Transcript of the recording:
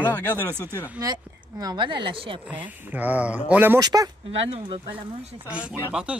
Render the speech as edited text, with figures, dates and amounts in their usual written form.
Là, regarde, elle a sauté là. Ouais, mais on va la lâcher après. Hein. Ah. On la mange pas? Bah non, on va pas la manger. On la partage.